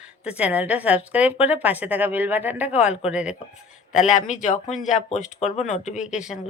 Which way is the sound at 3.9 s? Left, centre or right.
Left.